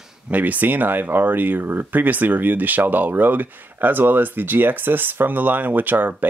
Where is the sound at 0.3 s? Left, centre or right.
Right.